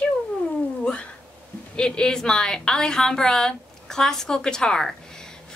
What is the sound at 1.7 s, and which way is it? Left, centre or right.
A woman's voice, centre.